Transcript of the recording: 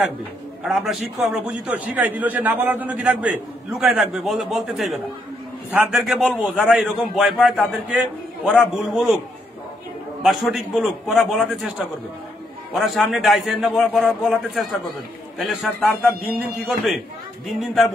থাকবে। কারণ আমরা শিক্ষক, আমরা বুঝি তো, শিখাই দিল সে না বলার জন্য কি থাকবে, লুকায় থাকবে, বলতে চাইবে না। স্যারদেরকে বলবো, যারা এরকম ভয় পায় তাদেরকে ওরা ভুল বলুক বা সঠিক বলুক, ওরা বলাতে চেষ্টা করবে। ওরা সামনে ডাইসেন না, বলাতে চেষ্টা করবেন। তাহলে তার দিন দিন কি করবে, দিন দিন তার।